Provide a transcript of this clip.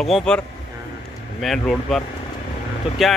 सड़कों पर, main road पर, तो क्या।